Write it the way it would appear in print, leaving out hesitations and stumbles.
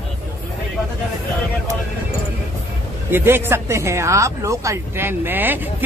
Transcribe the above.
ये देख सकते हैं आप लोकल ट्रेन में।